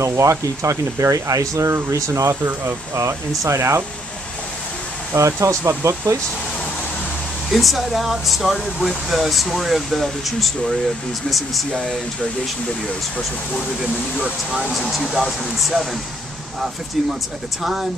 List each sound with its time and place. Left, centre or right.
0.0 s speech: right
2.6 s speech: right
5.1 s speech: right
5.7 s speech: right
7.5 s speech: centre
14.6 s speech: centre